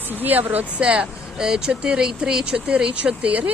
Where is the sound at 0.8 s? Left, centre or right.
Right.